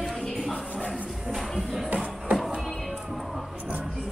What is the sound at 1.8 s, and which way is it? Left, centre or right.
Music, centre.